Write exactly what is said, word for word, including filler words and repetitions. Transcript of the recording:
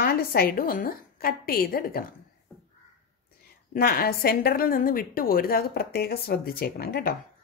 നാല് സൈഡും ഒന്ന് കട്ട് ചെയ്തെടുക്കണം. സെൻറ്ററിൽ നിന്ന് വിട്ടുപോരുത്, അത് പ്രത്യേകം ശ്രദ്ധിച്ചേക്കണം കേട്ടോ.